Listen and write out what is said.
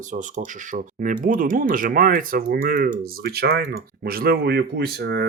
Цього скорше, що не буду. Ну, нажимаються вони звичайно. Можливо, якусь.